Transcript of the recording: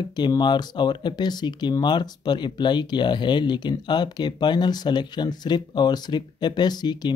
के मार्क्स और एफएससी के मार्क्स पर अप्लाई किया है, लेकिन आपके फाइनल सिलेक्शन सिर्फ और सिर्फ एफएससी के।